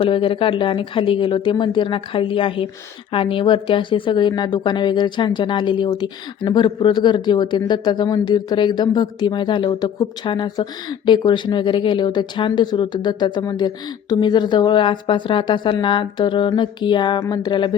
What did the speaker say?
वगैरे काढलं आणि खाली गेलो. ते मंदिर ना खाली आहे आणि वरती असे सगळे ना दुकानं वगैरे छान छान आलेली होती आणि भरपूरच गर्दी होती. आणि दत्ताचं मंदिर तर एकदम भक्तिमय झालं होतं. खूप छान असं डेकोरेशन वगैरे केलं होतं, छान दिसत होतं दत्ताचं मंदिर. तुम्ही जर जवळ आसपास राहत असाल ना तर नक्की या मंदिराला भेट.